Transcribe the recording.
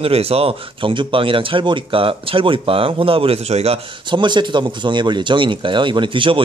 해서 경주빵이랑 찰보리빵 혼합을 해서 저희가 선물 세트도 한번 구성해 볼 예정이니까요. 이번에 드셔보시고.